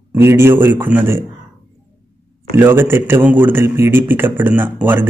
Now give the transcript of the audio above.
Video ഒരുക്കുന്നത് ലോകത്തേറ്റവും കൂടുതൽ പീഡിപ്പിക്കപ്പെടുന്ന വർഗ.